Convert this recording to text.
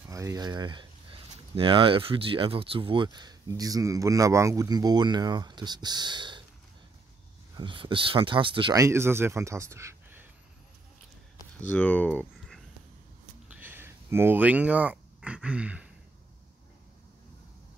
Eieiei. Ja, er fühlt sich einfach zu wohl in diesem wunderbaren guten Boden. Ja, das ist fantastisch. Eigentlich ist das sehr fantastisch. So. Moringa.